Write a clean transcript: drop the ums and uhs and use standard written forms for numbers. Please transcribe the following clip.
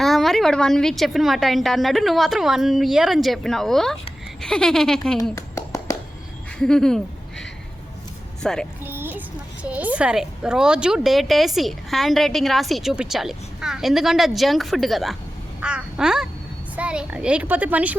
మరి వాడు 1 వీక్ చెప్పిన మాట ఏంట అన్నాడు, నువ్వు మాత్రం 1 ఇయర్ అని చెప్పినావు. సరే. ప్లీజ్. సరే, రోజు డేట్ వేసి హ్యాండ్ రైటింగ్ రాసి చూపించాలి, ఎందుకంటే అది జంక్ ఫుడ్ కదా. సరే. వేయకపోతే పనిష్మెంట్.